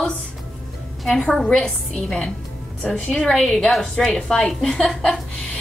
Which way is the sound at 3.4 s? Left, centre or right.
Centre.